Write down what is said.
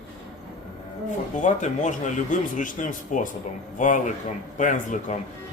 Фарбувати можна любим зручним способом: валиком, пензликом.